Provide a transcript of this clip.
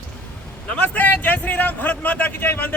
నమస్తే, జై శ్రీరామ్, భరత్ మాతాకి జై, వందే.